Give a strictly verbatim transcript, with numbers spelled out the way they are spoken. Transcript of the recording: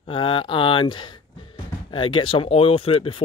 uh, and uh, get some oil through it before.